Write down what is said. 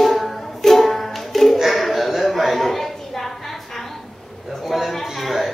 2 3 4 เริ่มใหม่ลูก ได้จีรับ5 ครั้ง แล้วก็มาเริ่ม G ใหม่